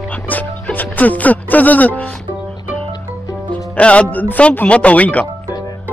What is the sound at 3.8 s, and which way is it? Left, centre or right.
Music, centre.